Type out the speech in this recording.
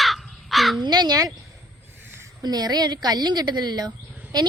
പിന്നെ ഞാൻ പിന്നെ എറിയ ഒരു കല്ലും കിട്ടുന്നില്ലല്ലോ.